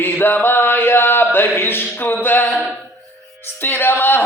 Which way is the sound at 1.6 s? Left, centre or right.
Left.